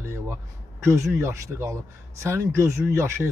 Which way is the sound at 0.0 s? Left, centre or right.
Right.